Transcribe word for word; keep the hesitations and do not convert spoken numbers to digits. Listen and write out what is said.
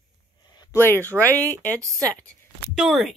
Players ready and set. Three.